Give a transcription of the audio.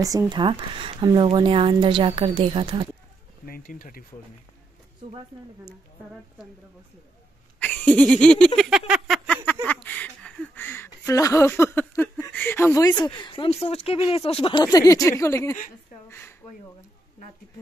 सिंह था, हम लोगों ने अंदर जाकर देखा था। 1934 में। सुभाष नहीं लिखा ना, शरद चंद्र बोस। फ्लॉप। हम सोच के भी नहीं सोच पा रहा था ये ट्री को लेकिन। इसका कोई होगा नाती।